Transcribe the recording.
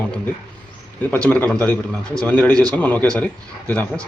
ఉంటుంది. ఇది పచ్చిమిరపకాయలు తరిగి పెట్టుకున్నాను ఫ్రెండ్స్. ఇవన్నీ రెడీ చేసుకొని మనం ఒకేసారి తిందాం ఫ్రెండ్స్.